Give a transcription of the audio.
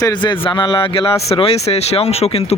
যে জানালা গ্লাস রয়েছে সে অংশ কিন্তু।